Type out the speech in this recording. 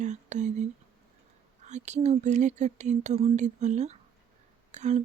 ಹಾಕ್ತಾಯಿದ್ದೀನಿ. ಹಾಕಿ ನಾವು ಬೇಳೆ ಕಟ್ಟು ಏನು ತೊಗೊಂಡಿದ್ವಲ್ಲ, ಕಾಳು.